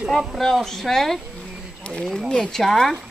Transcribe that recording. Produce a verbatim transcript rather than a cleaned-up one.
Poproszę Miecia.